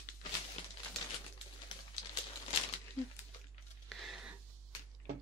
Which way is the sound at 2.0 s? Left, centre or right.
Left.